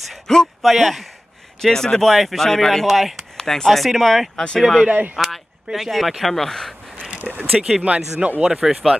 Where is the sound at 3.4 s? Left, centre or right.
Centre.